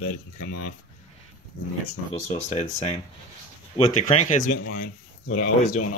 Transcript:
Bed can come off and your snorkel will still stay the same. With the Crankheadz vent line, what I always do on